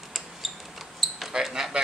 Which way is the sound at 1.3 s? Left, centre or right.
Centre.